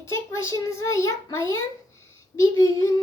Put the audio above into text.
Tek başınıza yapmayın. Bir büyüğün.